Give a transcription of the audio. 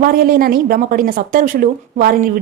భార్యలేనని భ్రమపడిన సప్త ఋషులు వారిని.